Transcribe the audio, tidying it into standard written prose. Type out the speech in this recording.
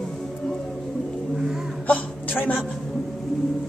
Oh, tray map.